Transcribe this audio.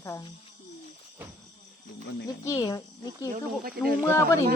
ค่ะ ลุงก็เหนื่อย นิกกี้นิกกี้คือหูเมื่อบ่นี่